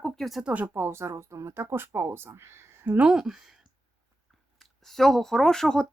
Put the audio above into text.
Кубків — це теж пауза, роздуми, також пауза. Ну, всього хорошого.